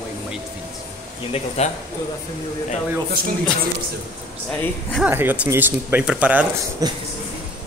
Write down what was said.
Meio de 20. E onde é que ele está? Toda a família está ali ao fundo. Aí. Ah, eu tinha isto muito bem preparado.